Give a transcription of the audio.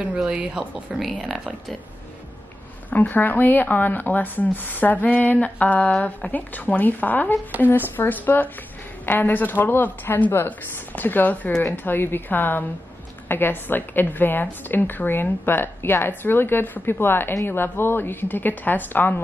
Been really helpful for me and I've liked it. I'm currently on lesson 7 of I think 25 in this first book, and there's a total of 10 books to go through until you become, I guess, like advanced in Korean. But yeah, it's really good for people at any level. You can take a test online.